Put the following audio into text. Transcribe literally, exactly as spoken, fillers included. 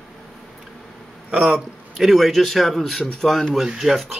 Uh, anyway, just having some fun with Jeff.